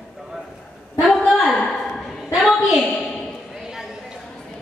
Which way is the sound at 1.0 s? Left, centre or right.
Centre.